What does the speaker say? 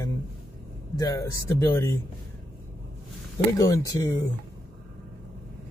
the stability. Let me go into.